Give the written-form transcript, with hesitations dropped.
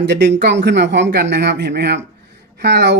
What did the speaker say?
มันจะดึงกล้องขึ้นมาพร้อมกันนะครับ เห็นไหมครับ ถ้าเรา